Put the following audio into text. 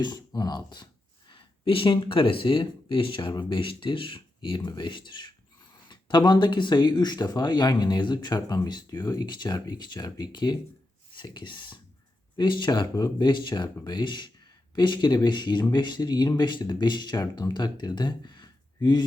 116. 5'in karesi 5 çarpı 5'tir. 25'tir. Tabandaki sayıyı 3 defa yan yana yazıp çarpmamı istiyor. 2 çarpı 2 çarpı 2 8. 5 çarpı 5 çarpı 5. 5 kere 5 25'tir. 25'te de 5'i çarptığım takdirde.